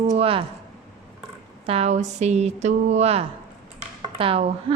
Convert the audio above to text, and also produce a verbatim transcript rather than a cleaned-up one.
ว เต่าสี่ตัว เต่า